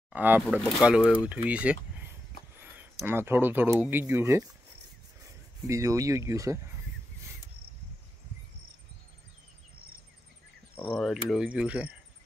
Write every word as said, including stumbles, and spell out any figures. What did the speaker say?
આ આપણે બકાલું એવું થયું છે, આમાં થોડું થોડું ઉગી ગયું છે, બીજું ઉગી ગયું છે, એટલું ઉગ્યું છે.